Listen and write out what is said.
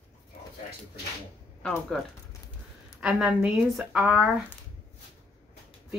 Oh, it's actually pretty cool. Oh, good. And then these are the